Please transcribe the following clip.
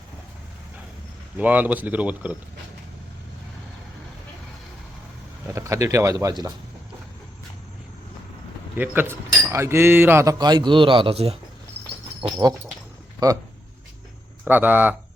निवांत बसली तर वत करत. आता खाद्य ठेवायचं बाजीला एकच. काय गे राधा, काय ग राधाचं या. हो हा राधा.